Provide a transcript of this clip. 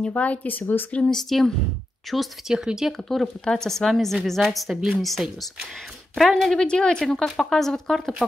Сомневаетесь в искренности чувств тех людей, которые пытаются с вами завязать стабильный союз. Правильно ли вы делаете? Ну, как показывают карты,